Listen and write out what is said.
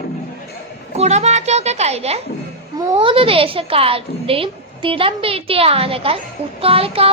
കുടമാറ്റമൊക്കെ കഴിഞ്ഞ് 3 ദേശക്കാരുടെയും തിടമ്പേറ്റിയ ആനകൾ ഉത്രാളിക്കാവ്.